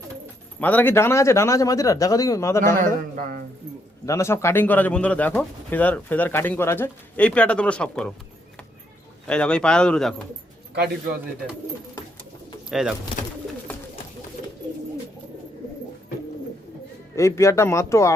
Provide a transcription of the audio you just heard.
Madara কি ডানা আছে? ডানা আছে মাদিরার? দেখো দেখি মাদার ডানাটা। না, না, না, না। ডানা সব কাটিং করা আছে বন্ধুরা, দেখো feather feather cutting করা আছে। এই পেয়ারটা তোমরা সব করো। এই দেখো, এই পায়রা দুটো দেখো। কাটি ক্রস এটা। এই দেখো, এই পেয়ারটা মাত্র।